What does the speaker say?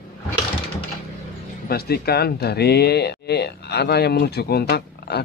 Pastikan dari arah yang menuju kontak.